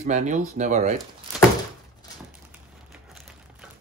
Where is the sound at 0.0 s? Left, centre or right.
Right.